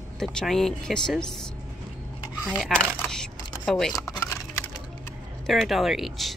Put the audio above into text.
The Giant Kisses. Oh wait. They're $1 each.